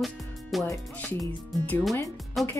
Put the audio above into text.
What she's doing, okay?